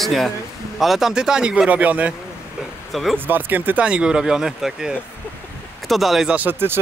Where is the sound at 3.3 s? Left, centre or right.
Right.